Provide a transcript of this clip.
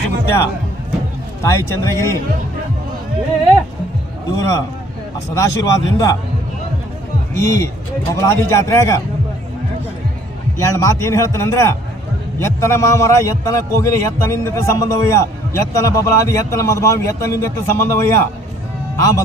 ಮುತ್ಯ, ತಾಯಿ ಚಂದ್ರಗಿರಿ ಇವರ ಸದಾಶೀರ್ವಾದದಿಂದ ಈ ಬಬಲಾದಿ ಜಾತ್ರೆಯಾಗ ಎರಡು ಮಾತು ಏನು ಹೇಳ್ತಾನಂದ್ರ, ಎತ್ತನ ಮಾಮರ ಎತ್ತನ ಕೋಗಿಲೆ ಎತ್ತನಿಂದ ಸಂಬಂಧವಯ್ಯ, ಎತ್ತನ ಬಬಲಾದಿ ಎತ್ತನ ಮದಬಾವಿ ಎತ್ತನಿಂದ ಎತ್ತನ ಸಂಬಂಧವಯ್ಯ. ಆ.